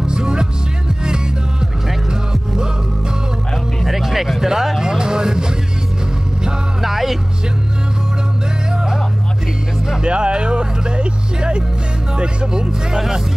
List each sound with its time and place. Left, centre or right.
0.0 s music: centre
3.8 s music: centre
6.8 s music: centre
8.7 s music: centre
10.0 s music: right
12.9 s speech: centre